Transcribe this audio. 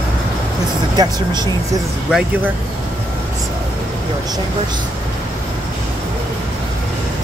This is the Dexter machines. This is regular. So here at Chambers.